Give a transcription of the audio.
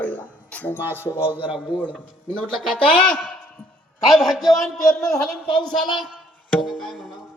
पडला. मग माझा स्वभाव जरा गोड. मी म्हटलं, काका, काय भाग्यवान, पेरणं झालं आणि पाऊस आला. त्यानं काय म्हणावं?